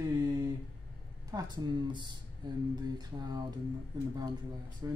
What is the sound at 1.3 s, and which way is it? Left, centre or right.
Speech, centre.